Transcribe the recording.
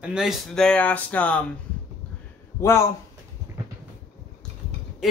And they asked, well,